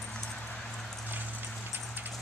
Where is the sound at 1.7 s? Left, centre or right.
Right.